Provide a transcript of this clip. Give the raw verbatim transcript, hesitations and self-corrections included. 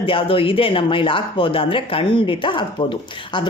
ಯಾವುದೋ ಇದೆ ನಮ್ಮ ಇಲ್ಲಿ, ಹಾಕ್ಬೋದಾ ಅಂದರೆ ಖಂಡಿತ ಹಾಕ್ಬೋದು. ಅದ್ರ.